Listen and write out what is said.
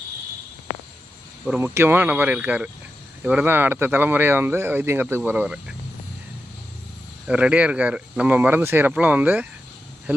ஒரு முக்கியமான நபர் இருக்கார். இவர் தான் அடுத்த தலைமுறையாக வந்து வைத்தியம் கற்றுக்க போகிறவர். ரெடியாக இருக்கார். நம்ம மருந்து செய்கிறப்பெல்லாம் வந்து.